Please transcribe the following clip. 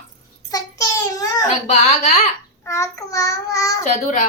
నాకు బాగా చదువు.